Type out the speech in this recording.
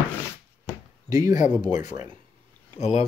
Do you have a boyfriend? A love